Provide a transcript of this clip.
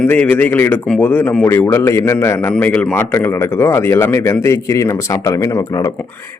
வெந்தய விதைகளை எடுக்கும்போது நம்முடைய உடலில் என்னென்ன நன்மைகள் மாற்றங்கள் நடக்குதோ அது எல்லாமே வெந்தயக்கீரையை நம்ம சாப்பிட்டாலுமே நமக்கு நடக்கும்.